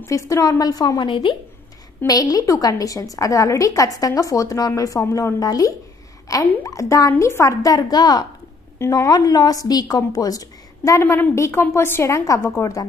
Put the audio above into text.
Fifth normal form అనేది mainly two conditions. అది already ఖచ్చితంగా ఫోర్త్ నార్మల్ ఫామ్లో ఉండాలి, అండ్ దాన్ని ఫర్దర్గా non loss decomposed, దాన్ని మనం డీకంపోజ్ చేయడానికి అవ్వకూడదు.